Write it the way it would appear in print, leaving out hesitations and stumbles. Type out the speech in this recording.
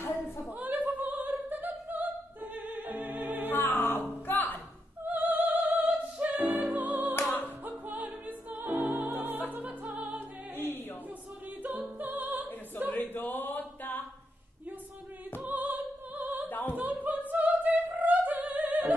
Al favor della notte. Oh, God! Ah, cielo, a quale mi stato fatale. Io. Io sono ridotta. Io sono ridotta. Io sono ridotta. Da un quanto ti crudele.